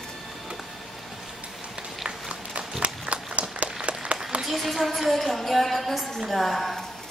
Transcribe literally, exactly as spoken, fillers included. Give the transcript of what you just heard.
우지수 선수의 경기가 끝났습니다.